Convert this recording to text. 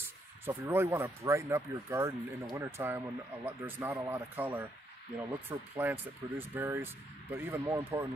So if you really want to brighten up your garden in the wintertime when there's not a lot of color, you know, look for plants that produce berries, but even more importantly,